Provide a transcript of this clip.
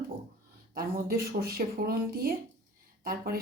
তার মধ্যে সর্ষে ফোড়ন দিয়ে তারপরে।